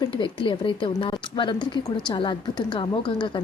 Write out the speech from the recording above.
వ్యక్తులు ఎవరైతే ఉన్నారో వారందరికీ కూడా చాలా అద్భుతంగా అమోఘంగా.